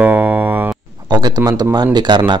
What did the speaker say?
Oke teman-teman, dikarenakan